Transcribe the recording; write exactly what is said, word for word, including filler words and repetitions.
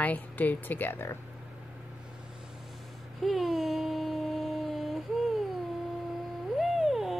I do together.